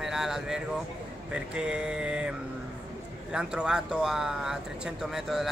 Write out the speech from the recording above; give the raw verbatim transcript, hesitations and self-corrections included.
Era all'albergo perché l'hanno trovato a trecento metri.